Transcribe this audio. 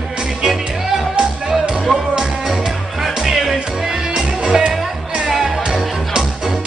Gonna give you all my love, boy. My dearest.